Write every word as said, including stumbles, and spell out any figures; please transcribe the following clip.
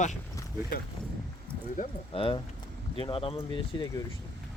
Var. Gökhan. Öyle mi? Ha. Dün adamın birisiyle görüştüm.